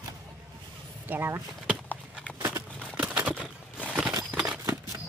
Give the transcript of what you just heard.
इसके अलावा।